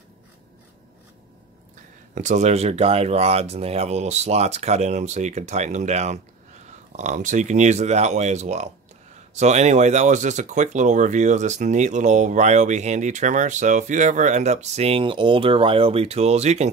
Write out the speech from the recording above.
And so there's your guide rods, and they have little slots cut in them so you can tighten them down. So you can use it that way as well. So anyway, that was just a quick little review of this neat little Ryobi HandyTrimmer. So if you ever end up seeing older Ryobi tools, you can